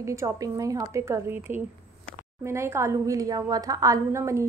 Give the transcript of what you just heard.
की चॉपिंग मैं यहाँ पे कर रही थी। मैंने एक आलू भी लिया हुआ था। आलू ना मनीष।